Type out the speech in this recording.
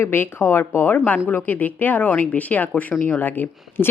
Bake হওয়ার পর বানগুলোকে দেখতে আরও অনেক বেশি আকর্ষণীয় লাগে।